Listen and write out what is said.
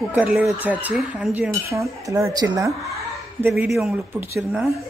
குக்கர்லேயே வச்சாச்சு. 5 நிமிஷத்தில் வச்சிடலாம். இந்த வீடியோ உங்களுக்கு பிடிச்சிருந்தா.